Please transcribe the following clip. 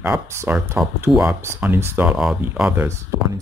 apps or top 2 apps, uninstall all the others. To